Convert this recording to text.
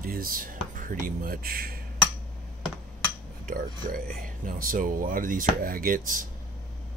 It is pretty much a dark gray. Now, so a lot of these are agates.